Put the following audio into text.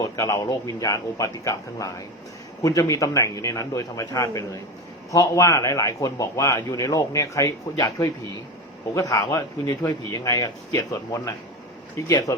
ชน์กับเหล่าโลกวิญญาณโอปปาติกะทั้งหลาย คุณจะมีตำแหน่งอยู่ในนั้นโดยธรรมชาติไปเลย เพราะว่าหลาย ๆ คนบอกว่าอยู่ในโลกเนี่ยใครอยากช่วยผี ผมก็ถามว่าคุณจะช่วยผียังไงอะขี้เกียจสวดมนต์นะ ขี้เกียจสวด